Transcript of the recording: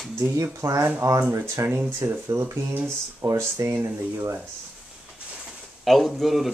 Do you plan on returning to the Philippines or staying in the U.S.? I would go to the